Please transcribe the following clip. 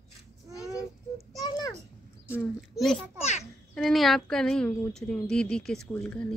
नहीं, अरे नहीं, आपका नहीं पूछ रही हूँ, दीदी के स्कूल का नहीं।